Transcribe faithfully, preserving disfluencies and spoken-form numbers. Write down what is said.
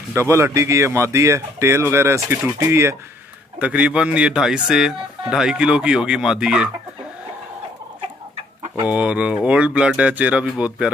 Double हड्डी की ये मादी है, टेल वगैरह इसकी टूटी हुई है। तकरीबन ये ढाई से ढाई किलो की होगी मादी है और ओल्ड ब्लड है, चेहरा भी बहुत प्यारा।